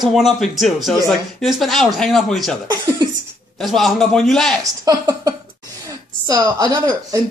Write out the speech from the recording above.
To one-upping too. So it's like, you spend hours hanging up on each other. That's why I hung up on you last. So another